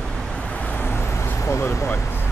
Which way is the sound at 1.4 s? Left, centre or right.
Left.